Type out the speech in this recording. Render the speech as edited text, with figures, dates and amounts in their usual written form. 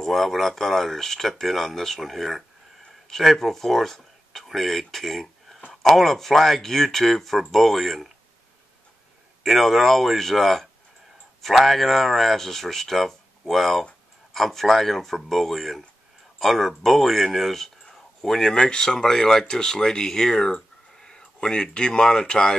While, but I thought I'd step in on this one here. It's April 4th, 2018. I want to flag YouTube for bullying. You know, they're always flagging our asses for stuff. Well, I'm flagging them for bullying. Under bullying is when you make somebody like this lady here, when you demonetize.